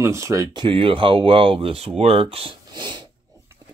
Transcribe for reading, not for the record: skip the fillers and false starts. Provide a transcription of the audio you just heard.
Demonstrate to you how well this works.